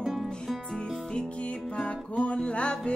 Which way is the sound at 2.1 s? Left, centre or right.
Left.